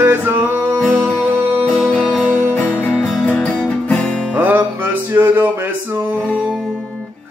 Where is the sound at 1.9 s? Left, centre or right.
Centre.